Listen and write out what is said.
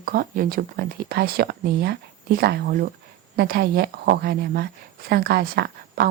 ခေါယွန်ချူပွန်တီဖာရှော့နေရဒီကိုင်ဟောလို့နှစ်ထပ်ရဲ့ဟောခန်းထဲမှာစံကာရှာပေါ။